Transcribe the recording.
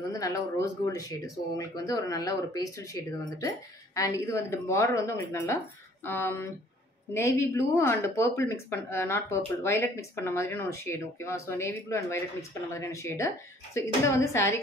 வந்து நல்ல ஒரு rose gold shade. So உங்களுக்கு வந்து ஒரு நல்ல ஒரு பேஸ்டல் ஷேடு இது வந்துட்டு. அண்ட் இது வந்துட்டு பார்டர் வந்து உங்களுக்கு நல்லா navy blue and purple mix பண்ண, not purple, violet mix பண்ண மாதிரியான ஒரு ஷேடு, ஓகேவா? So navy blue and violet mix பண்ண மாதிரியான ஷேடு. ஸோ இதில் வந்து சாரீ.